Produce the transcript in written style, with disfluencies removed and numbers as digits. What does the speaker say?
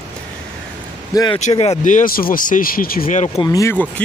Eu te agradeço, vocês que estiveram comigo aqui.